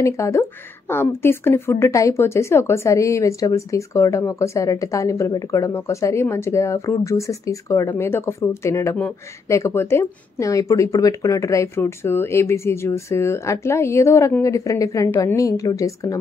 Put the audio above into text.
అని కాదు, తీసుకునే ఫుడ్ టైప్ వచ్చేసి ఒక్కోసారి వెజిటబుల్స్ తీసుకోవడం, ఒక్కోసారి అంటే తాలింపులు పెట్టుకోవడం, ఒక్కోసారి మంచిగా ఫ్రూట్ జ్యూసెస్ తీసుకోవడం, ఏదో ఒక ఫ్రూట్ తినడము, లేకపోతే ఇప్పుడు పెట్టుకున్న dry fruits, ABC juice, అట్లా ఏదో రకంగా డిఫరెంట్ డిఫరెంట్ అన్నీ ఇంక్లూడ్ చేసుకున్నాం.